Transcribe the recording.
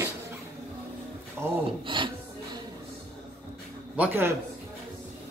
Oh. Like a.